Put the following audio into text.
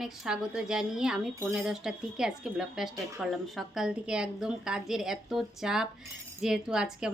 স্বাগত জানিয়ে আমি 9:45টার থেকে আজকে ব্লগটা স্টার্ট করলাম। সকাল থেকে একদম কাজের এত চাপ, যেহেতু আজকে।